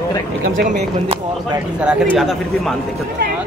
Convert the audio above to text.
कम से कम एक बंदे को और बैटिंग करा के तो ज़्यादा फिर भी मानते।